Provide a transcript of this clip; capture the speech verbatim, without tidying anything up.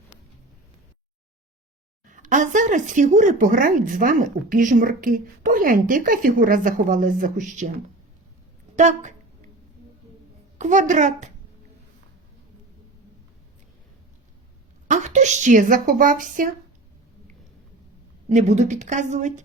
А зараз фігури пограють з вами у піжмурки. Погляньте, яка фігура заховалась за кущем. Так, квадрат. А хто ще заховався? Не буду підказувати.